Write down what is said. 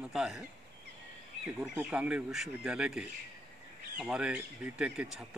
है कि गुरुकुल कांगड़ी विश्वविद्यालय के हमारे बीटेक के छात्रों।